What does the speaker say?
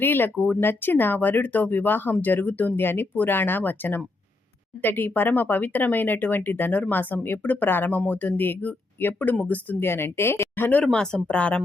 స్త్రీలకు నచ్చిన వరుడితో వివాహం జరుగుతుంది అని పురాణ వచనం. అంతటి పరమ పవిత్రమైనటువంటి ధనుర్మాసం ఎప్పుడు ప్రారంభమవుతుంది, ఎప్పుడు ముగుస్తుంది అని అంటే ధనుర్మాసం ప్రారంభం.